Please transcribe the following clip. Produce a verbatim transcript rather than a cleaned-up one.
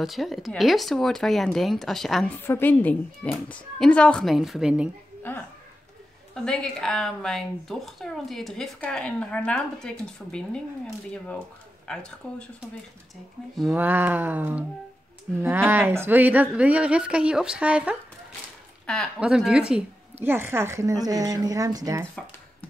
Het Ja. eerste woord waar je aan denkt als je aan verbinding denkt. In het algemeen verbinding. Ah. Dan denk ik aan mijn dochter, want die heet Rivka en haar naam betekent verbinding. En die hebben we ook uitgekozen vanwege de betekenis. Wauw. Nice. Wil je, dat, wil je Rivka hier opschrijven? Ah, Wat een beauty. Ja, graag in, het, eh, Oh, hier zo. in die ruimte daar. In het vak.